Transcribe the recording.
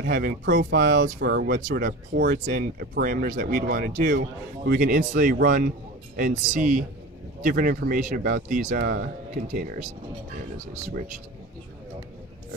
Having profiles for what sort of ports and parameters that we'd want to do, but we can instantly run and see different information about these containers. And as I switched.